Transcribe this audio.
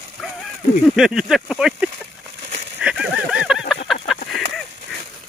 Uy. Checkpoint.